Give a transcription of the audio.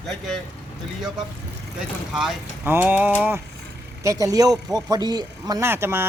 ยายแกจะเลี้ยวปั๊บแกชนท้าย อ๋อ แกจะเลี้ยวพอดีมันน่าจะมา